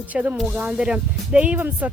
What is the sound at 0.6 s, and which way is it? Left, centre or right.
Speech, centre.